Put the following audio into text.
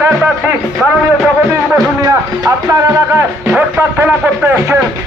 প্রার্থী মাননীয় জগদীশ বসুনিয়া আপনার এলাকায় ভোট প্রার্থনা করতে এসছেন।